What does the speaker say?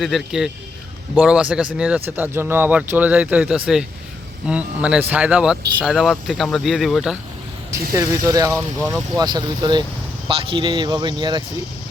যাত্রীদেরকে বড় বাসের কাছে নিয়ে যাচ্ছে, তার জন্য আবার চলে যাইতে হইতেছে মানে সায়দাবাদ। সায়দাবাদ থেকে আমরা দিয়ে দিব এটা। শীতের ভিতরে এখন ঘন কুয়াশার ভিতরে পাখিরে এভাবে নিয়ে রাখছি।